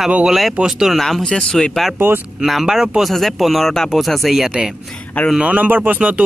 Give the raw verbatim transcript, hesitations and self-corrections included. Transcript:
চাব গ'লে পষ্টটোৰ নাম হৈছে sweeper post. Number of post আছে পোন্ধৰটা পষ্ট আছে ইয়াতে। আৰু ন নম্বৰ প্ৰশ্নটো।